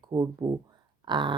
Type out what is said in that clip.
করব। আর।